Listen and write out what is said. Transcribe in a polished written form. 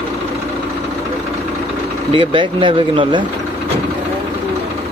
ଟିକେ ବ୍ୟାଗ୍ ନେବେ କି ନହେଲେ?